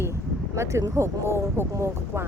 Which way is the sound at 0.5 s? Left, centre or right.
Right.